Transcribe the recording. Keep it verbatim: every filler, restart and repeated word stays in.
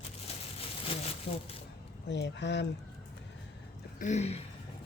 พ่อใหญ่สุกพ่อใหญ่พาม